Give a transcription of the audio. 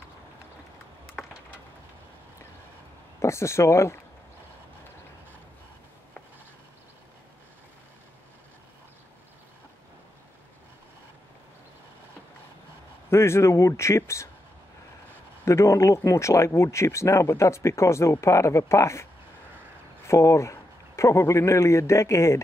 That's the soil. These are the wood chips. They don't look much like wood chips now, but that's because they were part of a path for probably nearly a decade.